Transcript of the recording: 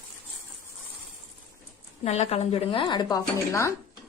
நல்லா கலந்து விடுங்க. அடுப்பு ஆஃப் பண்ணிடலாம்.